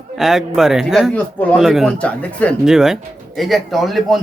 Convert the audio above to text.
একবারে। ঠিক আছে, use polo only 50, দেখছেন? জি ভাই। এই যে একটা অনলি।